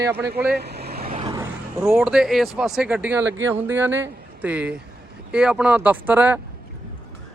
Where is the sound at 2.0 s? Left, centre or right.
Centre.